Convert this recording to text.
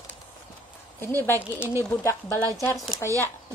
Ini bagi ini budak belajar supaya